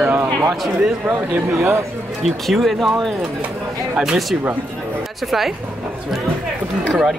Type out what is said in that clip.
Watching this, bro, hit me up. You cute and all, and I miss you, bro. To fly? Fucking karate.